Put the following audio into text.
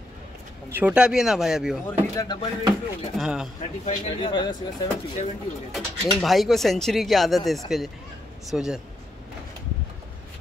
छोटा भी है ना भाई अभी वो। और सीधा डबल वेट भी हो गया। हाँ। 35 का 70 हो गया। लेकिन भाई को सेंचुरी की आदत है इसके लिए सोजत।